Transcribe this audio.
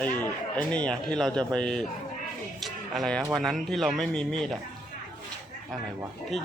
ไอ้นี่ไงที่เราจะไป อะไรอะวันนั้นที่เราไม่มีมีดอะ อะไรวะที่